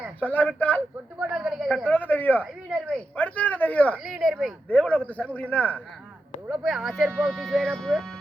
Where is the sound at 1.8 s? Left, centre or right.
Left.